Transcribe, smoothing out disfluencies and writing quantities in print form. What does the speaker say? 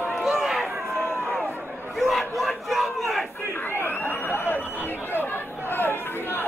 You had one job left!